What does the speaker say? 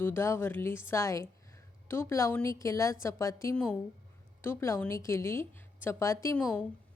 दुधावरली साय. तूप लावूनी केला चपाती मऊ, तूप लावूनी केली चपाती मऊ.